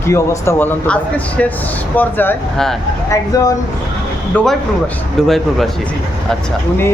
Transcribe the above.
কি অবস্থা বলেন তো? আজকে শেষ পর্যায়ে একজন দুবাই প্রবাসী। দুবাই প্রবাসী, আচ্ছা। উনি।